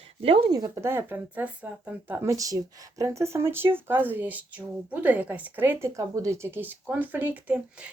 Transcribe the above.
Для овнів випадає принцеса мечів. Принцеса мечів вказує, що буде якась критика, будуть якісь конфлікти.